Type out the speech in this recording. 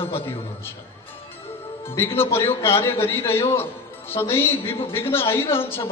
गणपति हुनुहुन्छ। विघ्न पर्यो, कार्य गरिरह्यो, सधैँ विघ्न आइरहन्छ।